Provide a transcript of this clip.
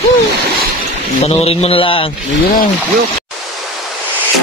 Panoorin mo na lang. Sige na. Yo.